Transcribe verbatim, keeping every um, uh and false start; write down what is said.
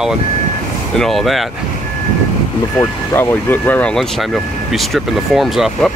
And, and all of that. And before, probably right around lunchtime, they'll be stripping the forms off. Up.